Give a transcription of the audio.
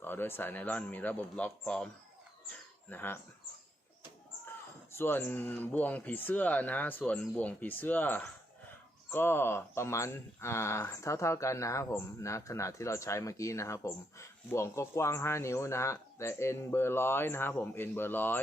ต่อด้วยสายไนลอนมีระบบล็อกพร้อม นะฮะ ส่วนบ่วงผีเสื้อนะส่วนบ่วงผีเสื้อ ก็ประมาณ เท่าๆกันนะครับผมนะขนาดที่เราใช้เมื่อกี้นะครับผมบ่วงก็กว้าง 5 นิ้วนะฮะแต่เอ็นเบอร์100นะครับผมเอ็นเบอร์100